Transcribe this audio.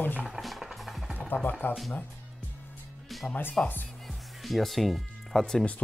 De atabacado, né? Tá mais fácil. E assim, o fato de você misturar.